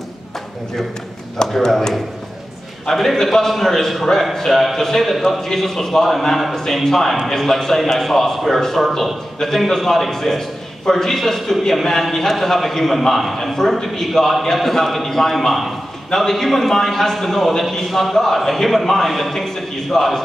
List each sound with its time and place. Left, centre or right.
1.5 s a man's voice: centre